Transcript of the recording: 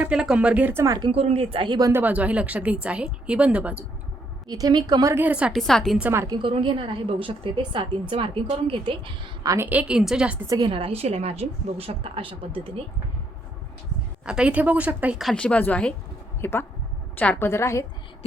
आपल्याला कंबर घेरचं मार्किंग करून घ्यायचं आहे. ही बंद बाजू आहे, लक्षात घ्यायचं आहे, ही बंद बाजू. इथे मी कमर घेरसाठी 7 इंच मार्किंग करून घेणार आहे. बघू शकते ते 7 इंच मार्किंग करून घेते आणि 1 इंच जास्तीचं घेणार आहे शिलाई मार्जिन. बघू शकता अशा पद्धतीने. आता इथे बघू शकता ही खालची बाजू आहे. हे पहा, 4 पदर आहेत.